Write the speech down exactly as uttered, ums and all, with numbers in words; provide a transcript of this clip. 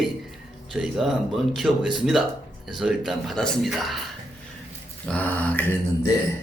저희가 한번 키워보겠습니다. 그래서 일단 받았습니다. 아, 그랬는데.